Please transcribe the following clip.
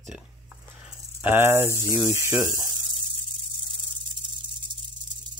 As you should.